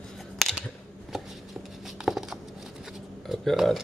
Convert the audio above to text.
Oh God.